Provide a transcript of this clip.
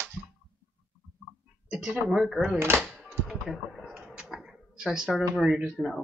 It didn't work earlier. Okay. Should I start over or you're just going to open?